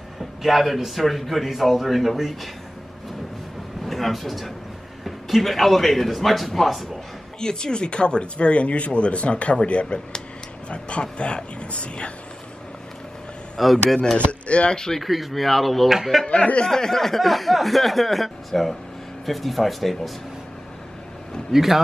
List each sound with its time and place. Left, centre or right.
0.5 s speech: centre
3.8 s speech: centre
7.3 s speech: left
13.6 s speech: centre
14.1 s speech: left
14.7 s speech: left
15.0 s speech: centre
15.9 s speech: centre
16.3 s speech: left
16.6 s speech: centre
21.5 s speech: centre